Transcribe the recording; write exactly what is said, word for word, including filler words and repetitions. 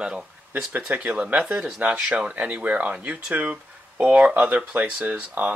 Metal. This particular method is not shown anywhere on YouTube or other places online.